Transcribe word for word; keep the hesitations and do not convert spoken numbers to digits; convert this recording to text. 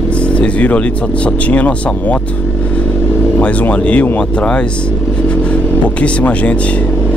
Vocês viram ali, só, só tinha nossa moto. Mais um ali, um atrás. Pouquíssima gente.